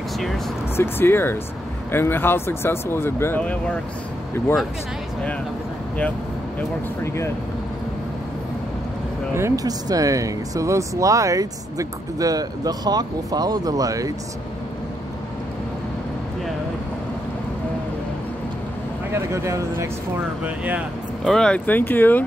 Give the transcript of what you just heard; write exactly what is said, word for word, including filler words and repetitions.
Six years. Six years. And how successful has it been? Oh, it works. It works. Yeah. Yep. It works pretty good. So. Interesting. So those lights, the the the hawk will follow the lights. Yeah. Like, uh, I gotta go down to the next corner, but yeah. All right. Thank you.